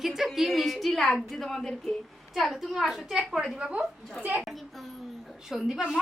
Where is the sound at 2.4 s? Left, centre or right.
Centre.